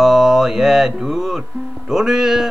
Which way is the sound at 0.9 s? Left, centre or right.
Centre.